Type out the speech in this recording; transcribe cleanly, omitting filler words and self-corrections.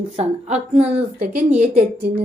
İnsan. Aklınızdaki niyet ettiğiniz.